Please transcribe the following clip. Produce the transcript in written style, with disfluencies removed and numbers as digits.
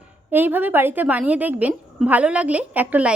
এইভাবে বাড়িতে বানিয়ে দেখবেন, ভালো লাগলে একটা লাইক।